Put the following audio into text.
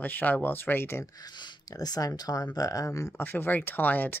A show whilst reading at the same time, but I feel very tired.